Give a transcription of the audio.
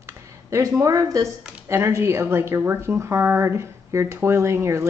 There's more of this energy of like you're working hard, you're toiling, you're